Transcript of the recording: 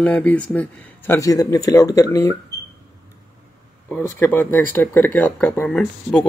है अभी इसमें सारी चीज़ें अपनी फिल आउट करनी है और उसके बाद नेक्स्ट स्टेप करके आपका अपॉइंटमेंट बुक।